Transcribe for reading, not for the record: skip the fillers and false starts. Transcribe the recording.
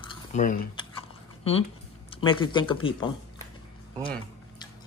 Mm. Hmm? Make you think of people. Mm.